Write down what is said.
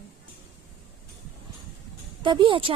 तभी अचानक।